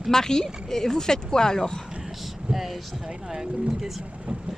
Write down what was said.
Marie, et vous faites quoi alors? Je travaille dans la communication.